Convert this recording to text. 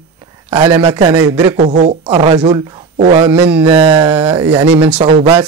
على ما كان يدركه الرجل ومن يعني من صعوبات.